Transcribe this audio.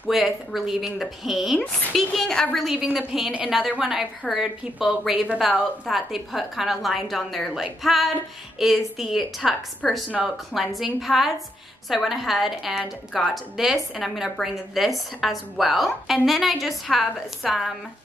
with relieving the pain. Speaking of relieving the pain, another one I've heard people rave about that they put kind of lined on their like pad is the Tucks Personal Cleansing Pads. So I went ahead and got this, and I'm gonna bring this as well. And then I just have some